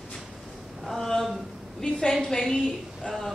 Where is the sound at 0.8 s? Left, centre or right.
Centre.